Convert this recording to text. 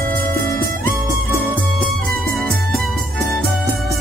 (no speech)